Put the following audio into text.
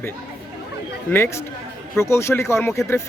Next, প্রকৌশলী কর্মক্ষেত্রে।